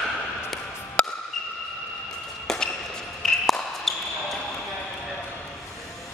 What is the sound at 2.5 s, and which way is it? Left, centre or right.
Basketball bounce, centre.